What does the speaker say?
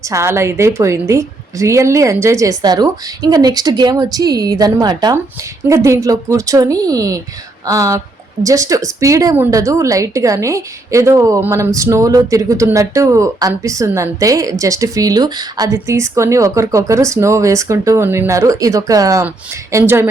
చాలా ఇదైపోయింది. Really enjoy చేస్తారు. ఇంకా నెక్స్ట్ గేమ్ వచ్చి ఇదనమాట. ఇంకా దీంట్లో కూర్చొని జస్ట్ స్పీడ్ ఏమి ఉండదు, లైట్గానే ఏదో మనం స్నోలో తిరుగుతున్నట్టు అనిపిస్తుంది అంతే, జస్ట్ ఫీలు. అది తీసుకొని ఒకరికొకరు స్నో వేసుకుంటూ ఉన్నారు. ఇదొక ఎంజాయ్మెంట్.